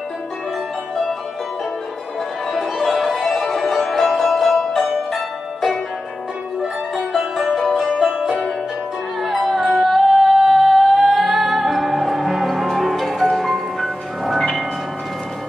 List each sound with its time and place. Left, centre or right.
2.5 s music: centre
5.1 s zither: centre
6.6 s music: centre